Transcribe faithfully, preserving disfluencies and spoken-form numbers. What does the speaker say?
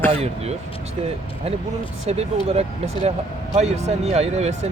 Hayır diyor. İşte hani bunun sebebi olarak mesela hayırsa niye hayır, evetse.